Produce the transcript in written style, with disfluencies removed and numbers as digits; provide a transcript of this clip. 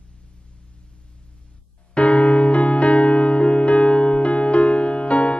(no speech)